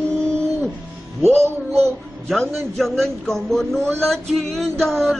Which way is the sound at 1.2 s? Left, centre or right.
Right.